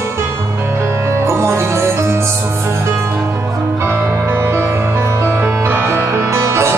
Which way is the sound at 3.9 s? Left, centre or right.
Right.